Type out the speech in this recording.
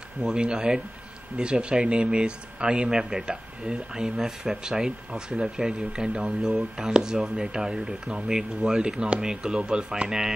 Moving ahead, this website name is IMF data. This is IMF website, official website. You can download tons of data related to economic, world economic, global finance.